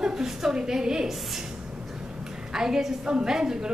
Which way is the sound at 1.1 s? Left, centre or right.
Centre.